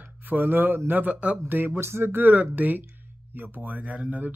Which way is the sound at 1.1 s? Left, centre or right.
Right.